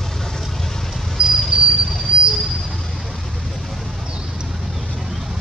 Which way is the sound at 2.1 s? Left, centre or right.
Right.